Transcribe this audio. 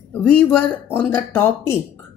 We were on the topic.